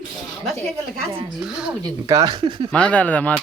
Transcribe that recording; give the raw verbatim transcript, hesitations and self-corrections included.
ಕಾ ಮನದಾಳದ ಮಾತು.